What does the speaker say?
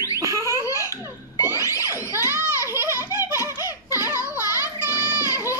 啊，好好玩啊！